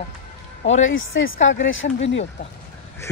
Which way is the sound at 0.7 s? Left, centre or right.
Left.